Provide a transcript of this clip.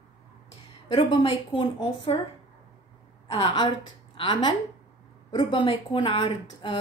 ربما يكون offer، عرض عمل، ربما يكون عرض.